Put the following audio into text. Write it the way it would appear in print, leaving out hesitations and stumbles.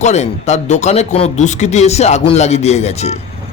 করেন তার দোকানে কোনো দুষ্কৃতী এসে আগুন লাগিয়ে দিয়ে গেছে।